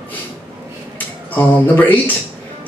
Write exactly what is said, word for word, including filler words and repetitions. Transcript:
Um, number eight.